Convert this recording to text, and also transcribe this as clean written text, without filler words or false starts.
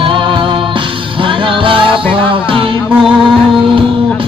Hanyalah bagimu.